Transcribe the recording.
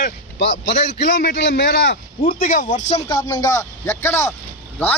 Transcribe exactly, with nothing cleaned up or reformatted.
ప- పదహైదు కిలోమీటర్ల మేర పూర్తిగా వర్షం కారణంగా ఎక్కడ.